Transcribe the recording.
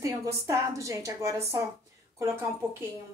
Tenham gostado, gente. Agora é só colocar um pouquinho.